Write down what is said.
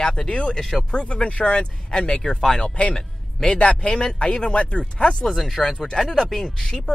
Have to do is show proof of insurance and make your final payment. Made that payment. I even went through Tesla's insurance, which ended up being cheaper.